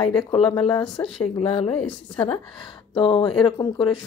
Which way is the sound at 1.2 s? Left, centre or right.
Left.